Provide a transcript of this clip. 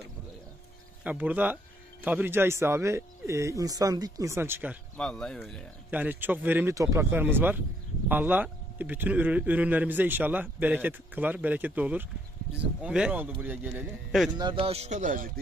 Burada ya. Ya burada tabiri caizse abi insan dik insan çıkar. Vallahi öyle yani. Yani çok verimli topraklarımız var. Allah bütün ürünlerimize inşallah bereket kılar, bereketli olur. Biz 10 gün oldu buraya geleli. Evet. Şunlar daha şu kadarcıktı.